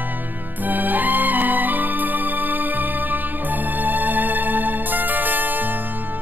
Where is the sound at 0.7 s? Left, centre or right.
Right.